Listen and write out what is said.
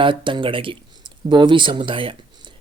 ತಂಗಡಗಿ, ಬೋವಿ ಸಮುದಾಯ.